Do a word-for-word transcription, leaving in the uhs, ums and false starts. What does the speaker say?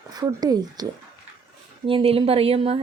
Food കഴിക്കുക. ഇനി എന്തെങ്കിലും പറയൂ അമ്മ.